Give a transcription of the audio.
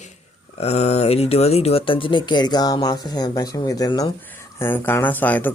ഒരു 20-25-നൊക്കെ ആയിരിക്കും ആ മാസം ക്ഷേമ പെൻഷൻ വിതരണം കാണാൻ സാധ്യത.